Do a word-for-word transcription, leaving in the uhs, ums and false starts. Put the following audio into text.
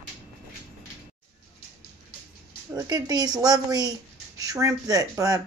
Look at these lovely shrimp that Bob